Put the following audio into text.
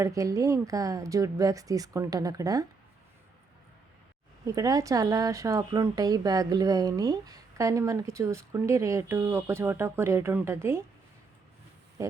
అక్కడికి వెళ్ళి ఇంకా జూట్ బ్యాగ్స్ తీసుకుంటాను అక్కడ. ఇక్కడ చాలా షాపులు ఉంటాయి బ్యాగులు అవన్నీ, కానీ మనకి చూసుకుంటే రేటు ఒక చోట ఒక రేటు ఉంటుంది.